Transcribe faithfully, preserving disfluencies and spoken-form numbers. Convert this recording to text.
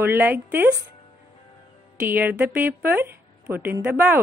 Like this, tear the paper, put in the bowl.